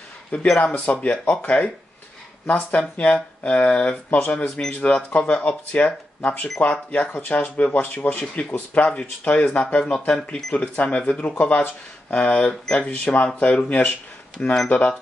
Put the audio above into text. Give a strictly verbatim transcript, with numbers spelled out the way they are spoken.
Wybieramy sobie OK. Następnie e, możemy zmienić dodatkowe opcje, na przykład jak chociażby właściwości pliku, sprawdzić, czy to jest na pewno ten plik, który chcemy wydrukować. E, jak widzicie, mamy tutaj również dodatkowe.